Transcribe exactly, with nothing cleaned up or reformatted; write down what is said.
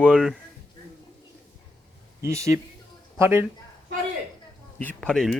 월 이십팔 일? 팔 일. 이십팔 일.